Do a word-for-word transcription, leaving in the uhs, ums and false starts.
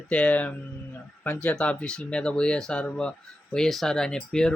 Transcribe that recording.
పంచాయతీ ఆఫీసుల మీద వైఎస్ఆర్ వైఎస్ఆర్ అనే పేరు.